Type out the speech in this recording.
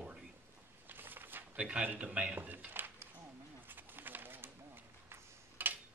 They kind of demand it. Oh man, you got all it down.